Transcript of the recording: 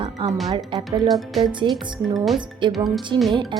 আমার apple of the cheeks, nose এবং চিনে।